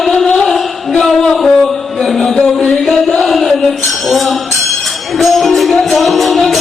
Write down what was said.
गावा हो गण गौरी गजानन वा गौरी गजानन.